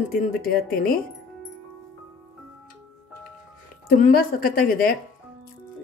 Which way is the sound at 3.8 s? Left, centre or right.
Left.